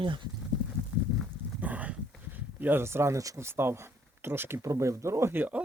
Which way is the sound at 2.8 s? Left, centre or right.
Right.